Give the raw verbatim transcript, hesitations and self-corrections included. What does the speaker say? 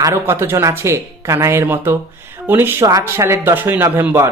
আরও কতজন আছে কানাইয়ের মতো? উনিশশো আট সালের দশই নভেম্বর।